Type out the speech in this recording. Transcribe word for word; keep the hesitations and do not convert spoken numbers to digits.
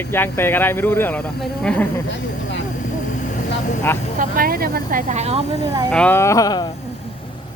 ยางแตกอะไรไม่รู้เรื่องหรอกเนาะ ไม่รู้ อ่ะ ต่อไปให้เดี๋ยวมันสายสายอ้อมไม่เป็นไร เออ